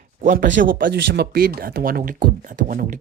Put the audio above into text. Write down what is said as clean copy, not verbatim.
Kuan pa siya, wa pa jud siya mapid atong anog likod, atong anog likod.